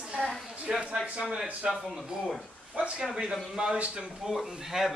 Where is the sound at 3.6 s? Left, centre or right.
Right.